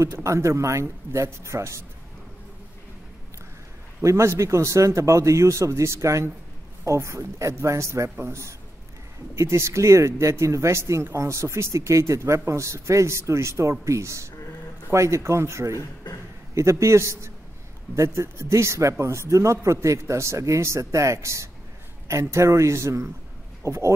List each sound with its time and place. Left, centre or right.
0.0 s speech: right
4.0 s speech: right
15.7 s a sound: left
16.5 s speech: right